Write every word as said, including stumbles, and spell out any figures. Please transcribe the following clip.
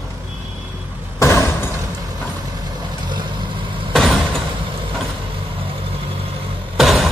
(no speech)